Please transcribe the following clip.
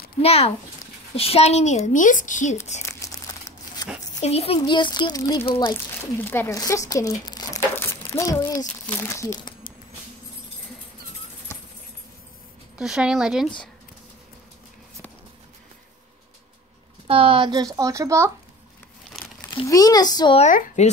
Now, the shiny Mew. Mew's cute. If you think Mew's cute, leave a like. You better. Just kidding. Mew is cute. There's Shining Legends. There's Ultra Ball. Venusaur.